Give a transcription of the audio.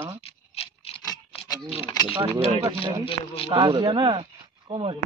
কাশিয়া না।